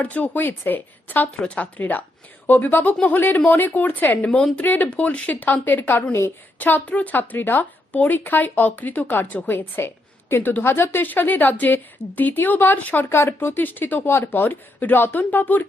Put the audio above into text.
হয়েছে ছাত্রছাত্রীরা। অভিভাবক মহলের মনে করছেন, মন্ত্রীর ভুল সিদ্ধান্তের কারণে ছাত্রছাত্রীরা পরীক্ষায় অকৃতকার্য হয়েছে। কিন্তু 2023 সালে রাজ্যে দ্বিতীয়বার সরকার প্রতিষ্ঠিত হওয়ার পর রতনবাবুর